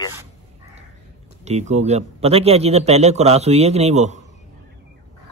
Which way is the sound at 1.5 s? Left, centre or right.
Centre.